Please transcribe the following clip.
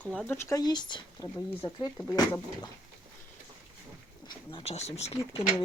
Ладочка їсть, треба її закрити, бо я забула. Щоб вона часом з клітки не.